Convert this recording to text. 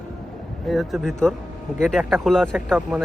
এই হচ্ছে ভিতর গেট, একটা খোলা আছে, একটা মানে।